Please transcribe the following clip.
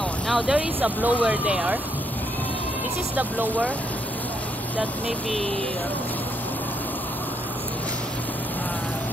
Now there is a blower there. This is the blower that maybe.